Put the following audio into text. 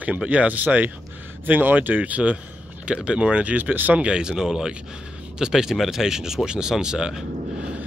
But yeah, as I say, the thing that I do to get a bit more energy is a bit of sun gazing, or like just basically meditation, just watching the sunset.